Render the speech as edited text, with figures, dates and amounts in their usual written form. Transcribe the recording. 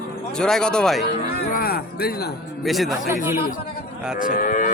জোড়ায় কত ভাই? বেশি না। বেশি দাম নাকি? আচ্ছা।